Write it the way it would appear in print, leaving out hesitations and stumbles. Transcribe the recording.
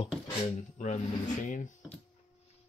Then run the machine.